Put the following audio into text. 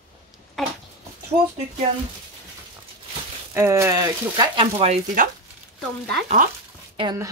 Två stycken krokar, en på varje sida. De där. Ja, en.